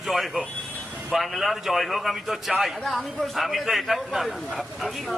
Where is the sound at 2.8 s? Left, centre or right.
Centre.